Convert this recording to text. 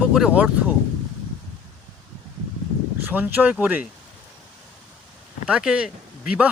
করে অর্থ সঞ্চয় করে তাকে বিবাহ।